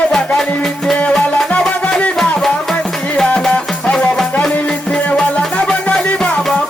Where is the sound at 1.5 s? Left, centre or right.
Left.